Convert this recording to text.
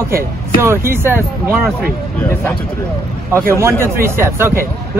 Okay, so he says 1 or 3. Yeah, 1 to 3. Okay, 1 to 3 steps. Okay.